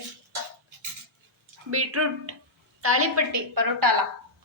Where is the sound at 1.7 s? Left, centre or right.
Right.